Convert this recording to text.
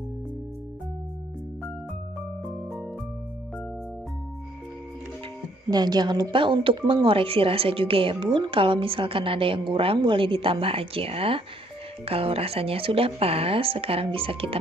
Dan jangan lupa untuk mengoreksi rasa juga ya bun. Kalau misalkan ada yang kurang boleh ditambah aja. Kalau rasanya sudah pas, sekarang bisa kita